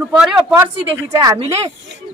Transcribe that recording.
पर्यो। पर्सिदेखि चाहिँ हामीले।